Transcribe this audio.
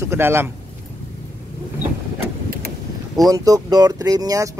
Ke dalam. Untuk door trimnya.